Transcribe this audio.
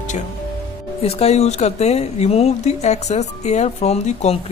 इसका यूज करते हैं remove the excess air from the concrete.